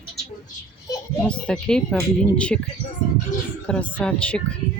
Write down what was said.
Ось такий павлінчик, красавчик.